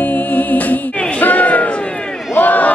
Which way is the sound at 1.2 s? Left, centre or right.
Left.